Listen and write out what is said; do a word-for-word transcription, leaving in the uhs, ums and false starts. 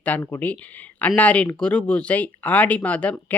தான்குடி. அன்னாரின் குரு பூஜை ஆடி மாதம்.